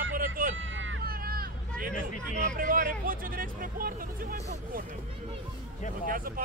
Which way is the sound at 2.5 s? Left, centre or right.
Right.